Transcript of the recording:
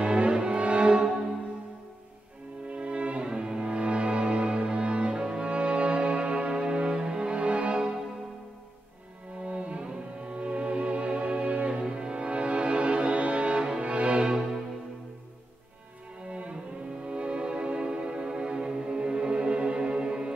(no speech)